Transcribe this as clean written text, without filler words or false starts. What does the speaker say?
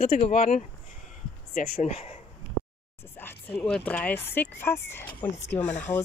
Dritte geworden. Sehr schön. Es ist 18:30 Uhr fast und jetzt gehen wir mal nach Hause.